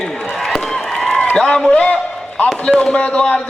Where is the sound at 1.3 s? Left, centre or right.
Centre.